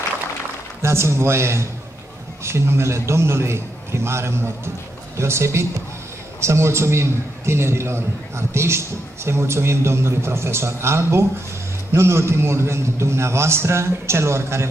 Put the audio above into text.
Dați-mi voie și în numele domnului primar în mod deosebit să mulțumim tinerilor artiști, să-i mulțumim domnului profesor Albu, nu în ultimul rând dumneavoastră, celor care